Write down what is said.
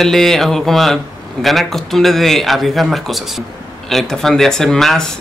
Como ganar costumbre de arriesgar más cosas. Este afán de hacer más.